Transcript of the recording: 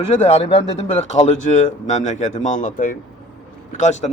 De yani ben dedim böyle kalıcı memleketimi anlatayım. Birkaç tane.